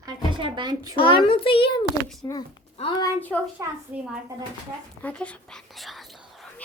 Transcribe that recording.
Arkadaşlar ben çok Armutu yiyemeyeceksin ha. Ama ben çok şanslıyım arkadaşlar. Arkadaşlar ben de şanslı olurum.